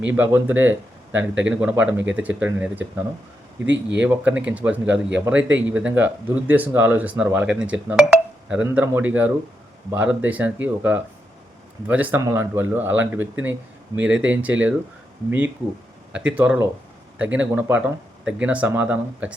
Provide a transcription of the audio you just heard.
మీ భగవంతుడే దానికి తగిన గుణపాఠం మీకైతే చెప్తాడని నేనైతే చెప్తున్నాను. ఇది ఏ ఒక్కరిని కించపరిచింది కాదు. ఎవరైతే ఈ విధంగా దురుద్దేశంగా ఆలోచిస్తున్నారో వాళ్ళకైతే నేను చెప్తున్నాను, నరేంద్ర మోడీ గారు భారతదేశానికి ఒక ధ్వజస్తంభం లాంటి వాళ్ళు. అలాంటి వ్యక్తిని మీరైతే ఏం చేయలేరు. మీకు అతి త్వరలో తగిన గుణపాఠం, తగ్గిన సమాధానం ఖచ్చితంగా.